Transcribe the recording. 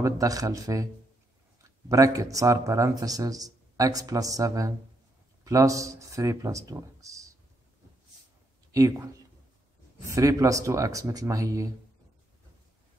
بتدخل فيه، bracket صار parenthesis، x plus 7 plus 3 plus 2x equal 3 plus 2x مثل ما هي.